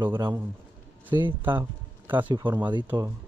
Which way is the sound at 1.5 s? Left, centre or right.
Centre.